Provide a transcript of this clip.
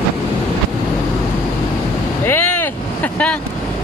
Eh!